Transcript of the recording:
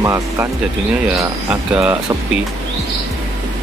Makan jadinya ya agak sepi.